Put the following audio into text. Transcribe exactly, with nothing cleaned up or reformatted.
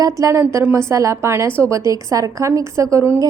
घातल्यानंतर मसाला पाण्यासोबत एकसारखा मिक्स करून घ्यायचा.